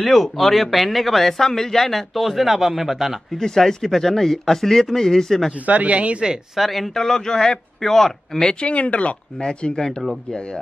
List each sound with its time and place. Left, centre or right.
0.0 s speech: centre
3.3 s a man's voice: centre
5.7 s speech: right
6.5 s a man's voice: centre